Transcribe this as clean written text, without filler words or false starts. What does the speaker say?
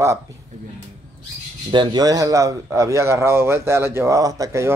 Papi. Desde hoy se la había agarrado de vuelta, ya la llevaba hasta que yo.